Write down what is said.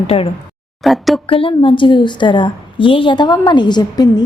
అంటాడు. ప్రతి ఒక్కళ్ళని మంచిగా చూస్తారా? ఏ ఎదవమ్మ నీకు చెప్పింది?